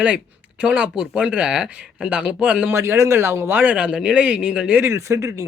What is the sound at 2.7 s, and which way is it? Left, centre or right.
Speech, right.